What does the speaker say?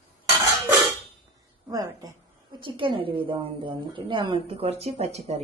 വേവട്ടെ. ചിക്കൻ ഒരുവിധം വെന്ത് വന്നിട്ടുണ്ട്. നമ്മൾക്ക് കുറച്ച് പച്ചക്കറി.